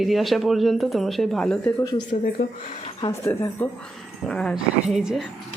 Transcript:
বেরিয়ে আসা পর্যন্ত তোমরা সবাই ভালো থেকো, সুস্থ থেকো, হাসতে থাকো। আর এই যে।